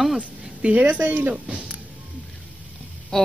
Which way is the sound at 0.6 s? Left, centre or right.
Right.